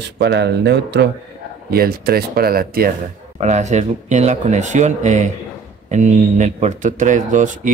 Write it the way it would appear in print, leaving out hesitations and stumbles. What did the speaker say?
Para el neutro y el 3 para la tierra. Para hacer bien la conexión, en el puerto 3, 2 y